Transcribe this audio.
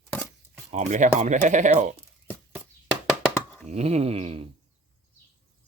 หอมแล้วหอมแล้ว